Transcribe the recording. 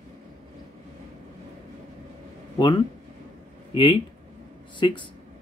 1 8 6.